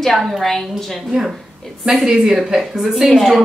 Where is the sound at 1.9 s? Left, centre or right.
Centre.